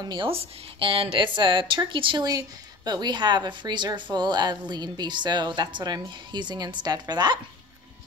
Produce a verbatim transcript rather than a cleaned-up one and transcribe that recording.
Meals, and it's a turkey chili, but we have a freezer full of lean beef, so that's what I'm using instead for that.